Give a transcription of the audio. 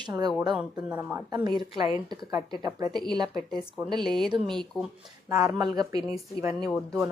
కూడా ఉంటుందన్నమాట. మీరు క్లయింట్కి కట్టేటప్పుడైతే ఇలా పెట్టేసుకోండి. లేదు మీకు నార్మల్గా పినీస్ ఇవన్నీ వద్దు.